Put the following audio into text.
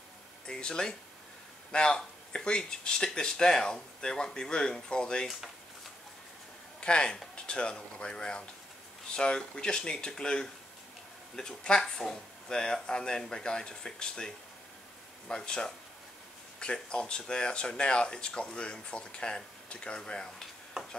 Easily. Now if we stick this down, there won't be room for the can to turn all the way round. So we just need to glue a little platform there, and then we're going to fix the motor clip onto there. So now it's got room for the can to go round. So